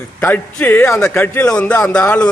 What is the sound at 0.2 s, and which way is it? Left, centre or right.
Speech, left.